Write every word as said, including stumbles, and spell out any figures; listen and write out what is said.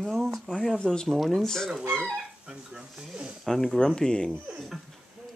No, I have those mornings. Is that a word? Ungrumpying? Ungrumpying.